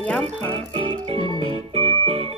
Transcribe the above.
杨鹏。嗯。